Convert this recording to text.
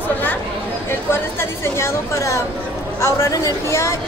Solar, el cual está diseñado para ahorrar energía.